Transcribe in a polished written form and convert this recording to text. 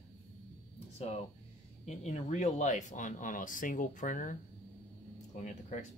So in real life, on a single printer, going at the correct